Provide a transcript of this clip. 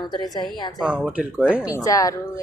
हुँदो रहेछ है यहाँ चाहिँ। होटेलको है। पिज्जाहरू।